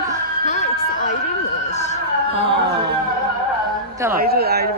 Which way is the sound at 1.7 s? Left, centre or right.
Centre.